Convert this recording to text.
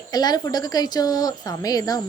എല്ലാവരും ഫുഡൊക്കെ കഴിച്ചോ? സമയം ഏതാ?